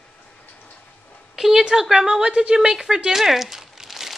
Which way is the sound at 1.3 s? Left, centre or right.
Centre.